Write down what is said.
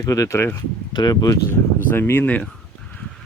Куди требують заміни.